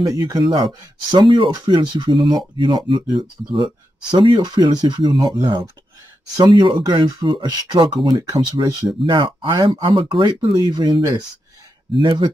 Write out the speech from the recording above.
That you can love. Some of you feel as if you're not. Some of you feel as if you're not loved. Some of you are going through a struggle when it comes to relationship. Now, I'm a great believer in this. Never